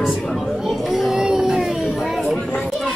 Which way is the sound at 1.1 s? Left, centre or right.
Centre.